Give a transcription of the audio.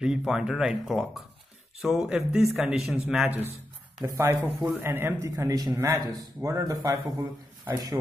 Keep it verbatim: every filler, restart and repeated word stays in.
Read pointer write clock. So if these conditions matches, the FIFO full and empty condition matches, what are the FIFO full I show?